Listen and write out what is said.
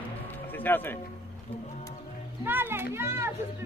Así se hace. No le dio.